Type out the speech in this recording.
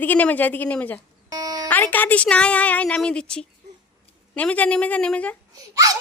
এদিকে নেমে যা, এদিকে নেমে যা। আরে কাঁদিস না, আয় আয় আয়, নামিয়ে দিচ্ছি। নেমে যা, নেমে যা, নেমে যা।